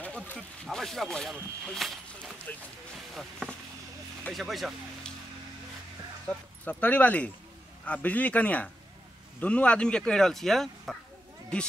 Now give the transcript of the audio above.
आबै शिवा बुआ, आबै। बैस बैस। सप्तरी वाली आ बिजली कनिया दुनू आदमी के कहि रहल छियै।